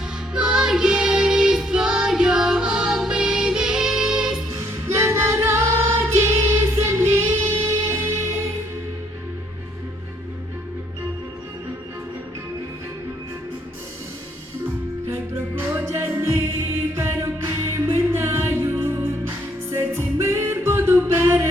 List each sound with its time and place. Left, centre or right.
0.3 s music: centre
4.9 s singing: right
15.0 s music: right